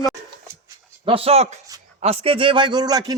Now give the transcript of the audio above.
দর্শক, আজকে যে ভাই গরুলা।